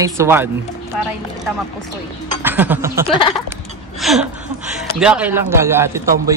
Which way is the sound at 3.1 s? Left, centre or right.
Centre.